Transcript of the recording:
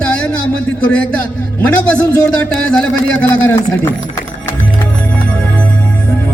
टाळ्यांना आमंत्रित करूया. एकदा मनापासून जोरदार टाळ्या झाल्या पाहिजे या कलाकारांसाठी.